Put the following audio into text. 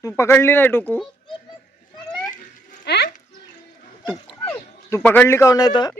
तू पकडली नाही टुकू? तू पकडली का नाही तर?